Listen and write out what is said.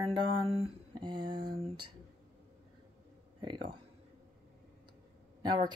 Turned on, and there you go. Now we're